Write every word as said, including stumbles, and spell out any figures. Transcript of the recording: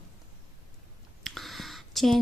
Change.